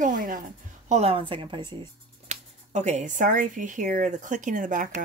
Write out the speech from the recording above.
Going on? Hold on one second, Pisces. Okay, sorry if you hear the clicking in the background.